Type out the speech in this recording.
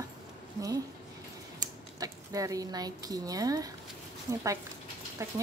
Nih tag dari Nike-nya. Ini tagnya.